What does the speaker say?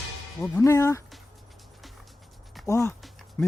O, bu ne ya? Oh.